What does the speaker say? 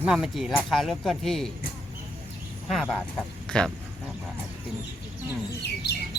มาเมจิราคาเริ่มต้นที่5 บาทครับ ครับ 5 บาทอาจจะเป็น